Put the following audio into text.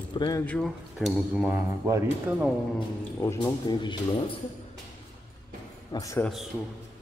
Prédio, temos uma guarita, não, hoje não tem vigilância. Acesso.